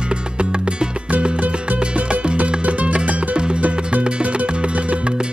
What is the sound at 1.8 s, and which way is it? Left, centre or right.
Music, right.